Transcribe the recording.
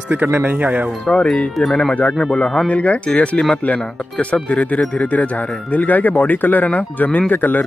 करने नहीं आया हूँ। सॉरी, ये मैंने मजाक में बोला। हाँ नीलगाय, सीरियसली मत लेना। सबके सब धीरे धीरे धीरे धीरे जा रहे हैं। नीलगाय के बॉडी कलर है ना, जमीन के कलर।